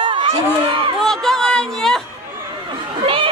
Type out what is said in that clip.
我更爱你。